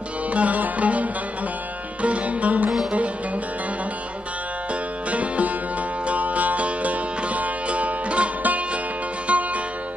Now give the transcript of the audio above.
(no speech)